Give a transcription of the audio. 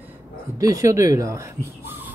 C'est 2 sur 2 là.